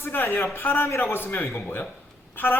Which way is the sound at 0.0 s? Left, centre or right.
Left.